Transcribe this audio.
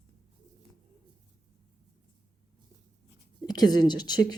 2 zincir çekiyorum.